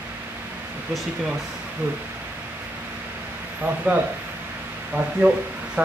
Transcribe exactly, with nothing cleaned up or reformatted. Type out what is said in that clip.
落としていきます。ハーフガード、脇を。